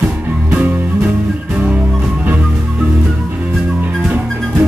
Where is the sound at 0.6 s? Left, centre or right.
Right.